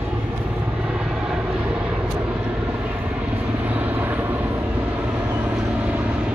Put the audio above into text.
(no speech)